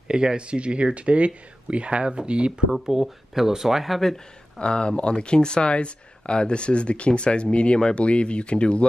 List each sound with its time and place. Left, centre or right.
0.1 s speech: right
2.7 s speech: centre
4.6 s speech: left